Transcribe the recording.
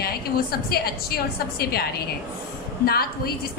है कि वो सबसे अच्छे और सबसे प्यारे हैं। नात वही जिसमें।